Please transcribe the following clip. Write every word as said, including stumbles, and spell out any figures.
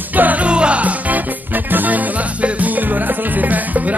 Dona Nua.